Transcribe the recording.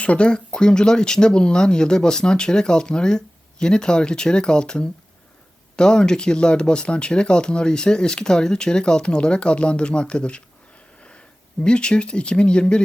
Soruda kuyumcular içinde bulunan yılda basılan çeyrek altınları yeni tarihli çeyrek altın, daha önceki yıllarda basılan çeyrek altınları ise eski tarihli çeyrek altın olarak adlandırmaktadır. Bir çift 2021.